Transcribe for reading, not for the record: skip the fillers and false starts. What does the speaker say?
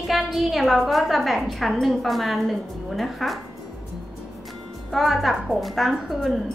การยีเนี่ยเราก็จะแบ่งชั้นหนึ่งประมาณ1นิ้วนะคะ ก็จับผมตั้งขึ้น